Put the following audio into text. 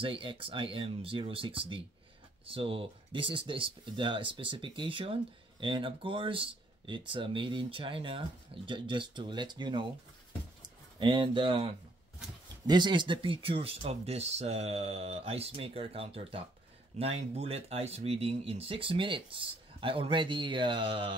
ZXIM06D. So this is the specification, and of course it's made in China, just to let you know. And this is the features of this ice maker countertop. 9 bullet ice reading in 6 minutes. I already